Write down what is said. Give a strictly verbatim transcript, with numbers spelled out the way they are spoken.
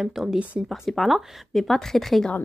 Symptômes, des signes par-ci par-là, mais pas très très graves.